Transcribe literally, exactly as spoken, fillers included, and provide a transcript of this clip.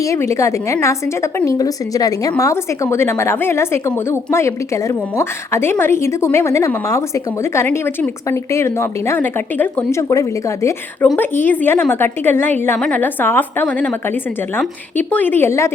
விழுகாதுங்க. நான் செஞ்சதப்ப நீங்களும் செஞ்சிடாதீங்க. மாவு சேர்க்கும் போது நம்ம ரவையெல்லாம் சேர்க்கும் போது உப்புமா எப்படி கிளறுவோமோ அதே மாதிரி இதுக்குமே வந்து நம்ம மாவு சேர்க்கும் போது கரண்டியை வச்சு மிக்ஸ் பண்ணிக்கிட்டே இருந்தோம் அப்படின்னா அந்த கட்டிகள் கொஞ்சம் கூட விழுகாது. ரொம்ப ஈஸியாக நம்ம கட்டிகள்லாம் இல்லாமல் நல்லா சாஃப்டாக வந்து நம்ம களி செஞ்சிடலாம். இப்போ இது எல்லாத்தையுமே.